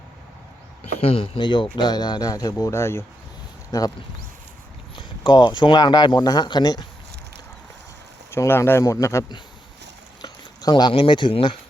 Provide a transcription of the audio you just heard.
ไม่โยกได้ได้ได้เทอร์โบได้อยู่ นะครับ ก็ช่วงล่างได้หมดนะฮะคันนี้ ช่วงล่างได้หมดนะครับ ข้างหลังนี่ไม่ถึงนะ